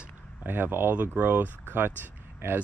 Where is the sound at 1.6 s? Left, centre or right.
Right.